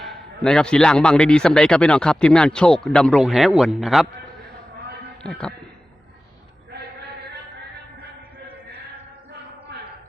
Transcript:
นะครับสีล่างบังได้ดีสำใดครับพี่น้องครับทีมงานโชคดำรงแหอ่วนนะครับ นะครับ